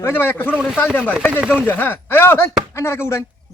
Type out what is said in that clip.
এই যে ভাই, একটা ছোট মোটো চাল দেন ভাই। এই যে দেখুন যে, হ্যাঁ, আয়ো আইনারাকে উড়ান।